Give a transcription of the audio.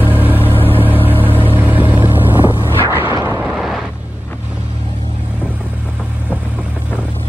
(no speech)